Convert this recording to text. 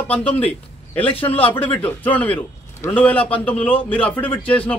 19 election లో affidavit చూడండి, మీరు 2019లో మీరు అఫిడవిట్ చేసిన.